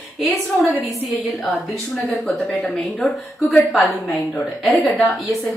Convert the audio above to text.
AS Rao Nagar ECIL, Dilsukhnagar Kothapet main road, Kukatpally main road, Erragadda ESI.